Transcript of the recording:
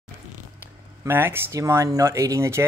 Max, do you mind not eating the chair?